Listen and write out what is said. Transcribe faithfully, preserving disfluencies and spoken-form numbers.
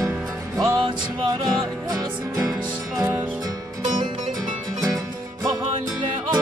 Ağaçlara yazmışlar. Mahalle.